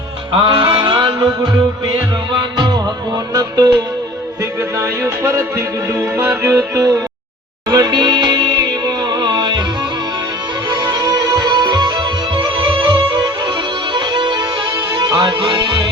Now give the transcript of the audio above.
આ લુગડું પહેરવાનો હગો નતો, થીગડા ઉપર થીગડું માર્યું તું વડી હોય. આજે.